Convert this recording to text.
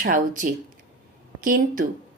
উচিত। কিন্তু।